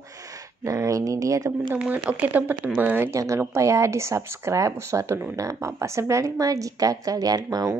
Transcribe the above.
Nah, ini dia teman-teman. Oke teman-teman, jangan lupa ya di subscribe Uswatun Una 4495 jika kalian mau.